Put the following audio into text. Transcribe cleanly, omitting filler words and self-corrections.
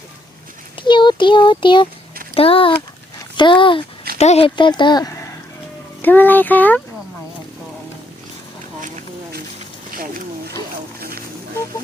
เตียวเตียวเตียวเตอ เตอเตอเฮเตอเตอ ทำอะไรครับ ตัวใหม่อันตัวอัน หอมเพื่อนแต่อีมือที่เอา